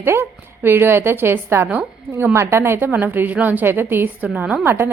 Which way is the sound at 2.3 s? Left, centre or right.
Right.